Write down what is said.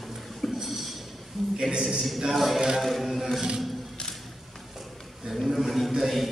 Que necesitaba ya de una manita. Y